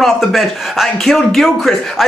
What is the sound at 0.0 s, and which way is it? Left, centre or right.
Speech, centre.